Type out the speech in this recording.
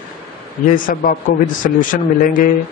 ये सब आपको विद सोल्यूशन मिलेंगे।